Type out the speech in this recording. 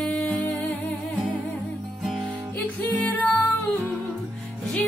I thirang.